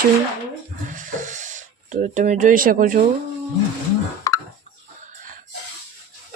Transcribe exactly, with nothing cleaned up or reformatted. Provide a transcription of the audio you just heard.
તો તમે જોઈ શકો છો.